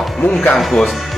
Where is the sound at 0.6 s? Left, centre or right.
Centre.